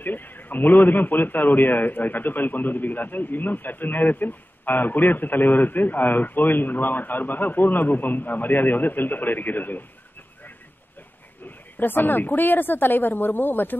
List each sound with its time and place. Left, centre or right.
0.0 s speech: left
11.4 s speech: left